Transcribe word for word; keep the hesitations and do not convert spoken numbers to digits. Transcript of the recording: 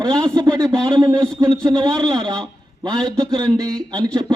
ప్రయాసపడి భారము మోసుకొనుచున్న వారులారా, నా యొద్దకు రండి అని చెప్పాడు.